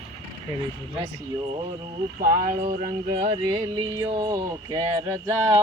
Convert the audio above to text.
રસિયો રૂપાળો રંગ રેલિયો ઘેર જા.